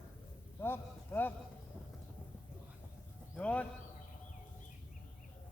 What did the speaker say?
ปึ๊บปึ๊บ หยุด